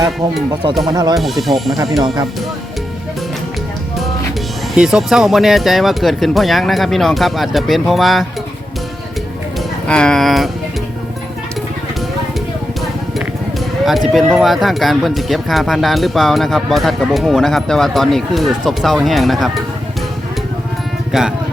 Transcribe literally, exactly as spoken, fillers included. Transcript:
คมพศสองพันห้าร้อยหกสิบหก นะครับพี่น้องครับ ที่ซบเซาบ่แน่ใจว่าเกิดขึ้นเพราะหยังนะครับ พี่น้องครับอาจจะเป็นเพราะว่า อ่า อาจจะเป็นเพราะว่าทางการเพิ่นสิเก็บค่าผ่านด่านหรือเปล่านะครับบ่ทัดกับบ่ฮู้นะครับ แต่ว่าตอนนี้คือซบเซาแห้งนะครับ กะ